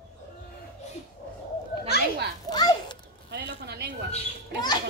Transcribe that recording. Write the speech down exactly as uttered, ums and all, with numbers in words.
La lengua. Jálelo con la lengua.